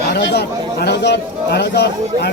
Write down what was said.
8000, 8000, 8000।